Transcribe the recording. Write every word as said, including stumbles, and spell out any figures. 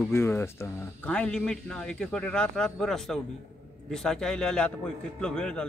उबी आसता. कांय लिमीट ना. एक एक कडेन रात रातभर आसता उबी. दिसाचे आयले जाल्यार आतां पळय कितलो वेळ जालो.